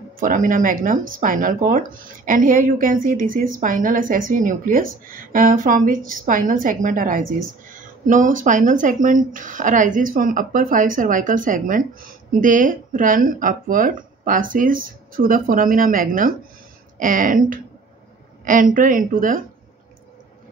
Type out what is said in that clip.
Foramina magnum, spinal cord, and here you can see this is spinal accessory nucleus from which spinal segment arises. Now spinal segment arises from upper 5 cervical segment. They run upward, passes through the foramina magnum and enter into the